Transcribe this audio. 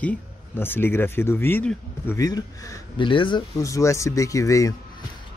Aqui na serigrafia do vidro, beleza? Os USB que veio.